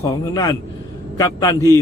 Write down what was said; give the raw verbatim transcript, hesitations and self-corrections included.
ของทางด้าน กัปตันทีม